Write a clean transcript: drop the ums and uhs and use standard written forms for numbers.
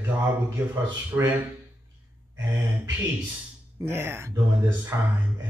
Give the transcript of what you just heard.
God would give her strength and peace during this time.